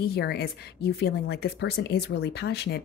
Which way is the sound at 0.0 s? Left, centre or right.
Left.